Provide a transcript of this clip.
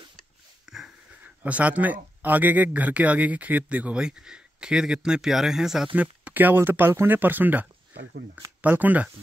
और साथ में आगे के घर के आगे के खेत देखो भाई, खेत कितने प्यारे हैं। साथ में क्या बोलते, पलकुंडा परसुंडा, पलकुंडा।